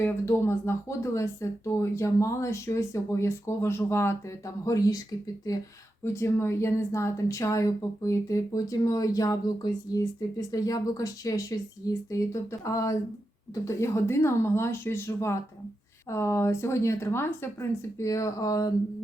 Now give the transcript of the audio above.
Я вдома знаходилася, то я мала щось обов'язково жувати, там горішки піти, потім, я не знаю, там чаю попити, потім яблуко з'їсти, після яблука ще щось з'їсти. І тобто я година могла щось жувати. Сьогодні я тримаюся, в принципі.